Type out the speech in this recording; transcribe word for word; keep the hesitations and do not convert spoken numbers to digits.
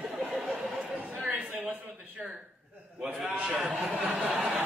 Seriously, what's with the shirt? What's with the shirt?